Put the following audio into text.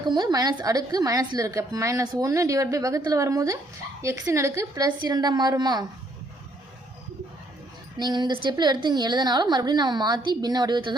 இருக்கும்போது மைனஸ் அடுக்கு மைனஸில் இருக்குது. அப்போ -1 டிவைட் பை வகுத்தில் வரும்போது எக்ஸின் அடுக்கு ப்ளஸ் 2ஆக மாறுமா? நீங்கள் இந்த ஸ்டெப்பில் எடுத்து இங்கே எழுதினாலும் மறுபடியும் நம்ம மாற்றி பின்ன வடிவத்தில்.